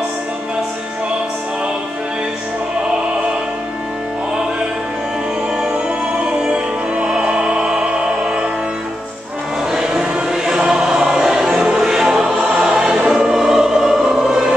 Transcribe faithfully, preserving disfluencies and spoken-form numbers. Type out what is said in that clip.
The message of salvation. Alleluia.